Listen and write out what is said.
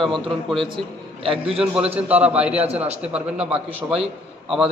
আমন্ত্রণ করেছি। এক দুজন বলেছেন তারা বাইরে আছেন, আসতে পারবেন না, বাকি সবাই আমাদের।